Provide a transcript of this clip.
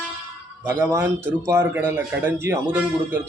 பகவான் திருப்பாற்கடலை கடைஞ்சி அமுதம் கொடுக்கறதுக்கு.